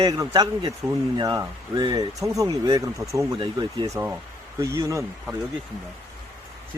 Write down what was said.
그럼 작은 게 좋느냐, 왜 청송이 왜 그럼 더 좋은 거냐, 이거에 비해서. 그 이유는 바로 여기 있습니다.